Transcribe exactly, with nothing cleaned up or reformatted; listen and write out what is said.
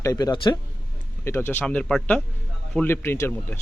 টাইপের আছে। এটা হচ্ছে সামনের পার্টটা, ফুললি প্রিন্টের মধ্যে।